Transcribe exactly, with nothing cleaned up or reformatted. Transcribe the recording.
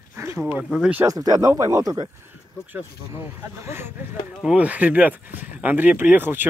Вот, ну ты счастлив. Ты одного поймал только? Только сейчас вот одного. Одного долгожданного. Вот, ребят, Андрей приехал вчера.